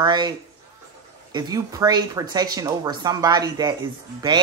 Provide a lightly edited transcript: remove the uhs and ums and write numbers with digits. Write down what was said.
Right? If you pray protection over somebody that is bad.